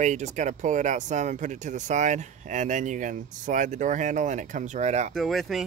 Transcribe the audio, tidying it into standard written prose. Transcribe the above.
You just got to pull it out some and put it to the side, and then you can slide the door handle and it comes right out. Still with me?